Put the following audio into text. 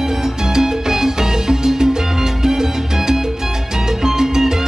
(no speech)